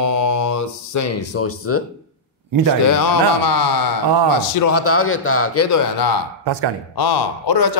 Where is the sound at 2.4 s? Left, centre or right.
Right.